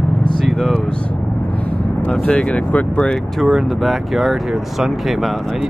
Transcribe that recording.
See those. I'm taking a quick break, tour in the backyard here. The sun came out and I need